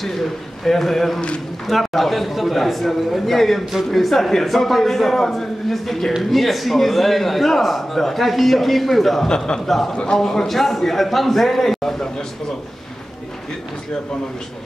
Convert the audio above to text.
Nie wiem, co to jest. Tak, co to jest za facet? Nic się nie zmieni. Да, да. Taki, jaki był. Да, да. А у Мочарні, а пан Деля. Я ж сказав, після пана Вишневського.